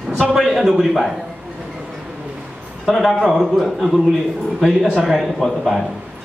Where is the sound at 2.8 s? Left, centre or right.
Centre.